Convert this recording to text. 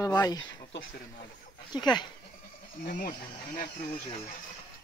Давай. Ото серенада. Тікай. Не можу, мене приложили.